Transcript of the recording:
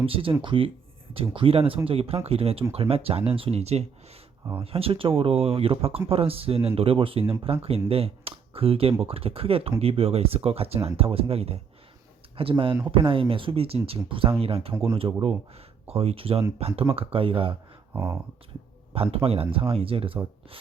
시즌 9위, 지금 9위라는 성적이 프랑크 이름에 좀 걸맞지 않은 순위지 현실적으로 유로파 컨퍼런스는 노려볼 수 있는 프랑크인데 그게 뭐 그렇게 크게 동기부여가 있을 것 같지는 않다고 생각이 돼. 하지만 호펜하임의 수비진 지금 부상이랑 경고 누적으로 거의 주전 반토막 가까이가 반토막이 난 상황이지. 그래서